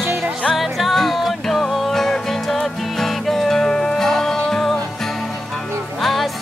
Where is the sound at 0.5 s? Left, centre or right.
Centre.